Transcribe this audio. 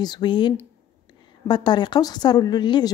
زوين بهذه الطريقة، وتختاروا اللون اللي.